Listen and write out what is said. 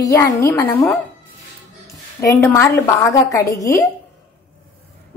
బియ్యాన్ని మనము 2 మార్లు బాగా కడిగి.